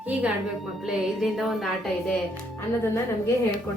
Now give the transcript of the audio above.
ಹೀಗೆ ಆಡ್ಬೇಕು ಮಕ್ಕಳೇ, ಇದರಿಂದ ಒಂದು ಆಟ ಇದೆ ಅನ್ನೋದನ್ನ ನಮಗೆ ಹೇಳ್ಕೊಡ್ತಾರೆ.